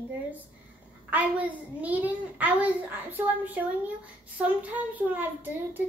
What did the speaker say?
Fingers. So I'm showing you, sometimes when I do the